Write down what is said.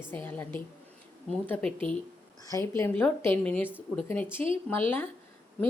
వేసేయాలండి. మూత పెట్టి హై ఫ్లేమ్లో 10 మినిట్స్ ఉడకనిచ్చి మళ్ళా.